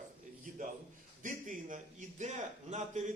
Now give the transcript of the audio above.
їдалень. Дитина йде на територію.